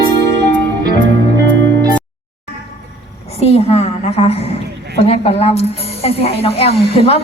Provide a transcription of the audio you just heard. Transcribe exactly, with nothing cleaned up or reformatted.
สี่หานะคะ ผลงานก่อนลำแต่สิให้น้องแอมขึ้นมา